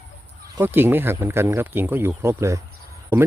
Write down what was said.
ก็กิ่งไม่หักเหมือนกันครับ กิ่งก็อยู่ครบเลย ผมไม่